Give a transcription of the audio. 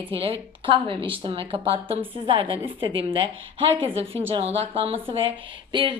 Niyetiyle kahvemi içtim ve kapattım. Sizlerden istediğimde herkesin fincana odaklanması ve bir